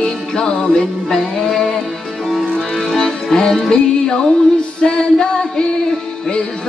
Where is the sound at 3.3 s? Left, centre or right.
Left.